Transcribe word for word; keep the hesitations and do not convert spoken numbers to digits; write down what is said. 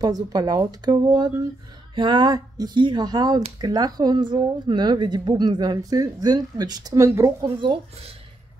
Super laut geworden. Ja, hihi, haha und Gelache und so, ne, wie die Buben sind mit Stimmenbruch und so.